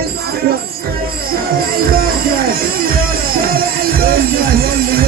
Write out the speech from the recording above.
المركز، شارع المركز، شارع المركز.